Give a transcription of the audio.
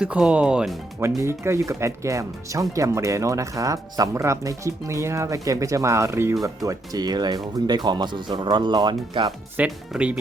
ทุกคน วันนี้ก็อยู่กับแอดแกมช่องแกมมาเรียโนนะครับสำหรับในคลิปนี้นะครับแอดแกมก็จะมารีวิวแบบตัวจีเลยเพราะเพิ่งได้ของมาสดๆร้อนๆกับเซตรี